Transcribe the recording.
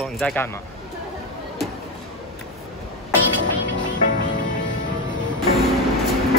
你在干嘛？